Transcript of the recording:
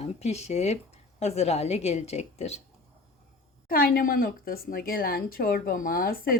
Pişip hazır hale gelecektir. Kaynama noktasına gelen çorbama